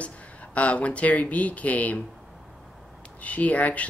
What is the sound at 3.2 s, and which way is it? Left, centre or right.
Speech, left.